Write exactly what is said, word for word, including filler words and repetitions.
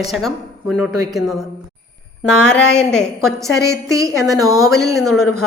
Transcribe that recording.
ദശകം മുന്നോട്ട് വയ്ക്കുന്നത്. നാരായന്റെ കൊച്ചരേത്തി എന്ന നോവലിൽ നിന്നുള്ളൊരു.